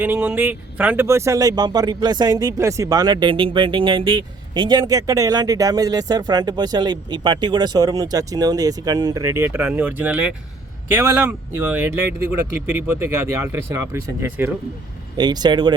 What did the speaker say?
ఉంది. ఫ్రంట్ పొజిషన్లో ఈ బంపర్ రీప్లేస్ అయింది, ప్లస్ ఈ bonnet denting painting అయింది. ఇంజన్కి ఎక్కడ ఎలాంటి డ్యామేజ్ లేదు సార్. ఫ్రంట్ పొజిషన్లో ఈ పట్టి కూడా షోరూమ్ నుంచి వచ్చిందే ఉంది. AC content, radiator అన్ని ఒరిజినలే. కేవలం హెడ్ లైట్ది కూడా క్లిప్ ఇరిగిపోతే అది ఆల్ట్రేషన్ ఆపరేషన్ చేసారు. ఇటు సైడ్ కూడా.